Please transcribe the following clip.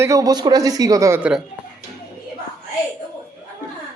থেকে উপোস করে আছিস, কি কথাবার্তা?